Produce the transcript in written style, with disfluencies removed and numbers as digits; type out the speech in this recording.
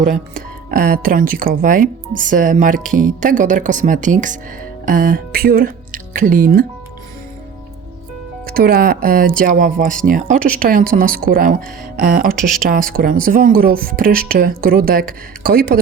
Trądzikowej z marki Tegoder Cosmetics Pure Clean, która działa właśnie oczyszczająco na skórę, oczyszcza skórę z wągrów, pryszczy, grudek, koi.